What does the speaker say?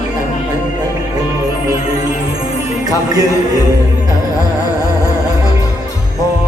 คำยืน